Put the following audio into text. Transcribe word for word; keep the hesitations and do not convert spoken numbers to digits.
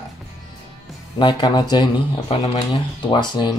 naikkan aja ini apa namanya tuasnya ini.